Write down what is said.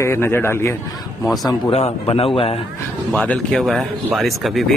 नजर डालिए, मौसम पूरा बना हुआ है, बादल किया हुआ है, बारिश कभी भी।